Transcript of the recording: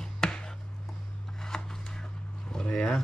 Ωραία.